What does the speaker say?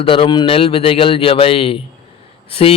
தரும் நெல் விதைகள் எவை? சி.